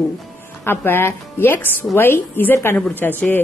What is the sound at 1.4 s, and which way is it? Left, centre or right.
A woman's voice, left.